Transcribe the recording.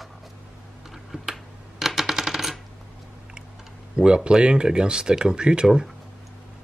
We are playing against the computer.